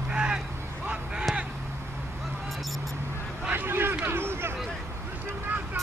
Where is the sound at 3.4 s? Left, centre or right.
Right.